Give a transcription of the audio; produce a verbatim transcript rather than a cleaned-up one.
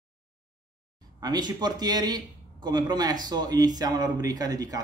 Amici portieri, come promesso, iniziamo la rubrica dedicata.